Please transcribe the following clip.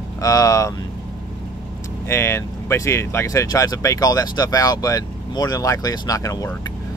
And basically, like I said, it tries to bake all that stuff out, but more than likely it's not going to work.